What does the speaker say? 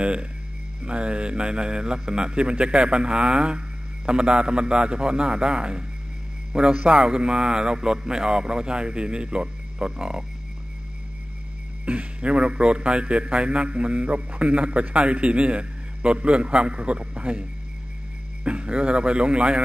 ในลักษณะที่มันจะแก้ปัญหาธรรมดาธรรมดาเฉพาะหน้าได้ เมื่อเราเศร้าขึ้นมาเราปลดไม่ออกเราก็ใช้วิธีนี้ปลดออก หรือเมื่อเราโกรธใครเกลียดใครนักมันรบกวนนักก็ใช้วิธีนี้ปลดเรื่องความโกรธออกไป หรือถ้าเราไปหลงไหล